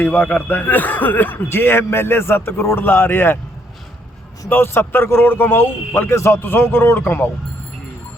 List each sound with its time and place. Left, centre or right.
0.0 s speech: left
4.4 s speech: left